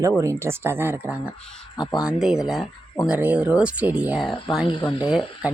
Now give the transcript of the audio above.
ஒரு இன்ட்ரெஸ்ட்டாக தான் இருக்கிறாங்க. அப்போ அந்த இதில் உங்கள் ரோஸ் செடியை வாங்கி கொண்டு.